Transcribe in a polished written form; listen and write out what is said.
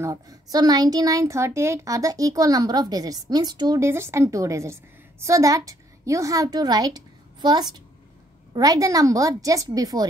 Not. So 99, 38 are the equal number of digits, means 2 digits and 2 digits. So that you have to write first, write the number just before.